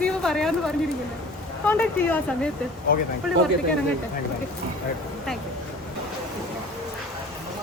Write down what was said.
പറയാമെന്ന് പറഞ്ഞിരിക്കുന്നത്. കോണ്ടാക്ട് ചെയ്യുക ആ സമയത്ത്. Okay, thank പുള്ളി പുറത്തേക്ക് ഇറങ്ങട്ടെ. Thank you.